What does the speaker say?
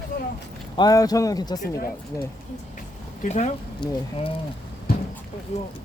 아, 저는 괜찮습니다. 네. 괜찮아요? 네. 어. 이거.